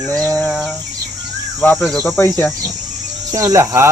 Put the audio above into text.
ને વાપરે જો કે પૈસા. એટલે હા.